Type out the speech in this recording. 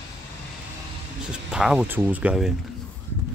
It's just power tools going.